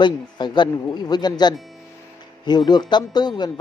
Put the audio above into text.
Mình phải gần gũi với nhân dân, hiểu được tâm tư nguyện.